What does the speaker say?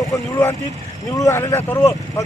लोक निवडून आणतील. निवडून आलेल्या सर्व.